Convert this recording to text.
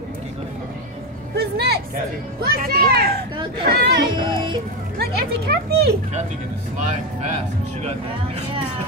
Who's next? Kathy. Pusher! Go, Kathy! Look, Auntie Kathy! Kathy gonna slide fast. She got that. Yeah.